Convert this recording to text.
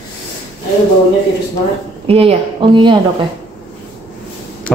Ayo, baunya virus banget. Iya ya, oh iya dok ya.